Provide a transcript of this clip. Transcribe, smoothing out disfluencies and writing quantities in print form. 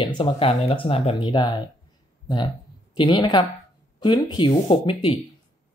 ยนสมการในลักษณะแบบนี้ได้ นะทีนี้นะครับพื้นผิว 6 มิติ